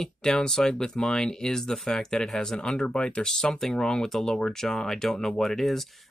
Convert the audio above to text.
Downside with mine is the fact that it has an underbite. There's something wrong with the lower jaw. I don't know what it is.